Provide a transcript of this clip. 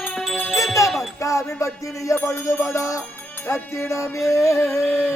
இந்த மக்காவின் பத்தினிய பழுதுபடா ரத்தினமே.